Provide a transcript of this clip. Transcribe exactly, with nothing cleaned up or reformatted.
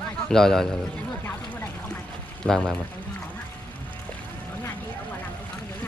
Rồi rồi rồi. Vâng vâng vâng.